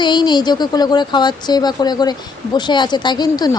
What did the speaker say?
এই নেই যে ওকে কোলে করে খাওয়াচ্ছে বা কোলে করে বসে আছে, তা কিন্তু নয়।